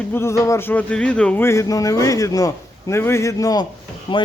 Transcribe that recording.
Буду завершувати відео. Вигідно, невигідно. Невигідно.